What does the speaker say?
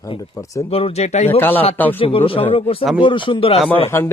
100%। গরুর যেটাই হোক, 7 পিস যে গরু সংগ্রহ করছেন, গরু সুন্দর আছে। আমার।